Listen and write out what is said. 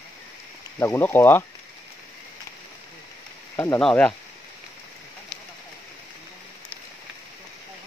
Ntawm kuv nraub qaum los? Sab nram no.